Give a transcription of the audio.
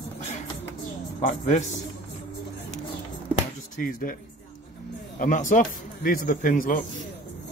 Like this. I just teased it. And that's off. These are the pins, look.